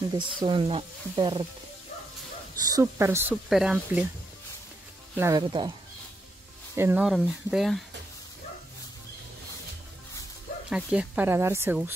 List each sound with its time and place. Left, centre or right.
0.1 s speech: centre
2.6 s speech: centre
5.1 s speech: centre
6.7 s speech: centre
10.7 s speech: centre